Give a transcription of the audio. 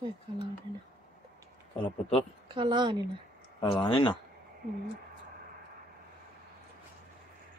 Păi, ca la Anina. Ca la Potof? Ca la Anina. Ca la Anina? Mm.